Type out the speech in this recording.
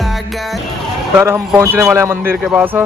फिर हम पहुंचने वाले हैं मंदिर के पास।